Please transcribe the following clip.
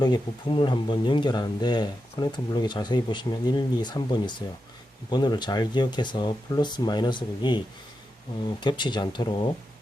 블럭의 부품을 한번 연결하는데 커넥터 블록에 자세히 보시면 1, 2, 3번 있어요. 이 번호를 잘 기억해서 플러스 마이너스 극이 겹치지 않도록.